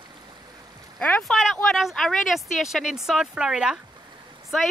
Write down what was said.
Her father owned a radio station in South Florida. So